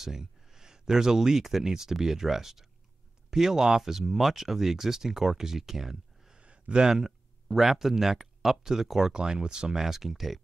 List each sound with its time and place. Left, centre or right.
0.0 s speech: centre
6.3 s a sound: right
6.9 s speech: centre
9.1 s speech: right
9.8 s speech: centre